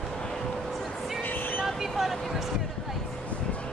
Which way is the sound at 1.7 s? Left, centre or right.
Centre.